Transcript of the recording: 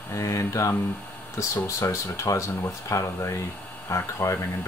And this also sort of ties in with part of the archiving and